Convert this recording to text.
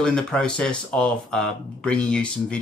In the process of bringing you some